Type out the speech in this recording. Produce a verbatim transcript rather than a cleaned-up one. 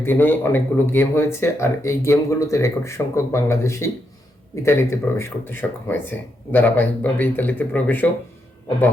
দিনেই অনেকগুলো গেম হয়েছে, আর এই গেমগুলোতে রেকর্ড সংখ্যক বাংলাদেশি ইতালিতে প্রবেশ করতে সক্ষম হয়েছে। ধারাবাহিকভাবে ইতালিতে প্রবেশও অব্যাহত।